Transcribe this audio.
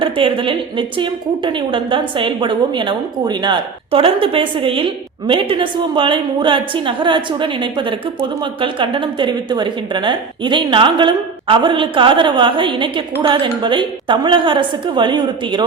தேர்தலில் நிச்சயம் கூட்டணியுடன் தான் செயல்படுவோம் எனவும் கூறினார். தொடர்ந்து பேசுகையில், மேட்டுநெசவம்பாளையம் ஊராட்சி நகராட்சியுடன் இணைப்பதற்கு பொதுமக்கள் கண்டனம் தெரிவித்து வருகின்றனர். இதை நாங்களும் அவர்களுக்கு ஆதரவாக இணைக்க கூடாது என்பதை தமிழக அரசுக்கு வலியுறுத்துகிறோம்.